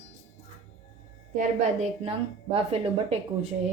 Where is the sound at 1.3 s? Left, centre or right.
Right.